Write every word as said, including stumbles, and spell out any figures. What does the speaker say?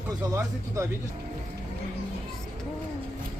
Залазить туда, видишь?